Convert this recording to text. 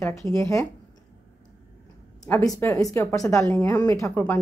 रख लिए है। अब इस पर इसके ऊपर से डाल लेंगे हम मीठा खुबानी।